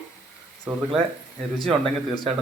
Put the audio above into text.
സുഹൃത്തുക്കളെ, രുചി ഉണ്ടെങ്കിൽ തീർച്ചയായിട്ടും.